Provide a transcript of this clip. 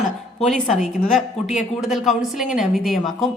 Police അറിയിക്കുന്നത്. കുട്ടിയെ കൂടുതൽ കൗൺസിലിംഗിന് വിധേയമാക്കും.